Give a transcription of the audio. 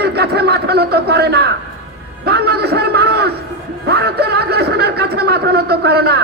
কাছে মাথা নত করে না। বাংলাদেশের মানুষ ভারতের আগ্রাসনের কাছে মাথা নত করে না।